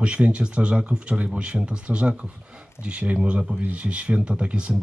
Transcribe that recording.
Po święcie strażaków, wczoraj było święto strażaków, dzisiaj można powiedzieć jest święto takie symboliczne.